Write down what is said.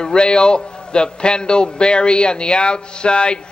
Rail, the Pendlebury on the outside.